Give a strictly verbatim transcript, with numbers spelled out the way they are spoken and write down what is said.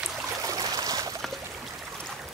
(no speech)